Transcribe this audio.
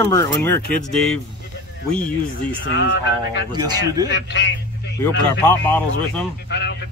Remember when we were kids, Dave, we used these things all the time. Yes, we did. We opened our pop bottles with them.